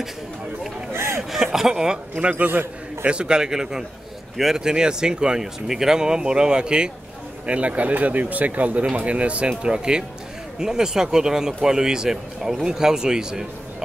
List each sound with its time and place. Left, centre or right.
0.9 s a sound: right
1.3 s speech: centre
2.3 s a man's voice: right
3.1 s speech: centre